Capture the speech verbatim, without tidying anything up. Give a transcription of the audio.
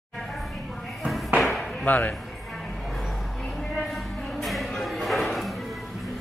Vale.